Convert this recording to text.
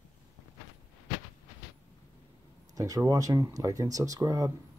Thanks for watching. Like and subscribe.